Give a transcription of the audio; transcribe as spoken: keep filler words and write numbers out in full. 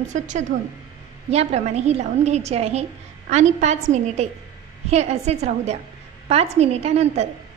स्वच्छ धुवून याप्रमाणे ही लावून घ्यायची आहे आणि पाच मिनिटे हे असेच राहू द्या. पाच मिनिटानंतर.